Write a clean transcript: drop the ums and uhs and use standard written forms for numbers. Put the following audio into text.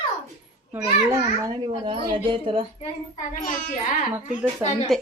ನೋಡಿ, ಎಲ್ಲ ನಮ್ಮ ಮನೇಲಿ ಇವಾಗ ರಜೆ ಐತಲ್ಲ, ಮಕ್ಕಳದ್ದು ಸಂತೆ.